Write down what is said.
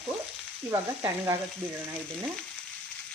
ಇವಾಗ ತಣ್ಣಗಾಗಕ್ಕೆ ಬಿಡೋಣ ಇದನ್ನು.